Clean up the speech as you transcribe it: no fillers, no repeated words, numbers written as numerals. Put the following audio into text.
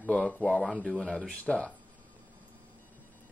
Book while I'm doing other stuff.